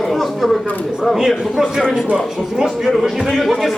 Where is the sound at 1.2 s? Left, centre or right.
Centre.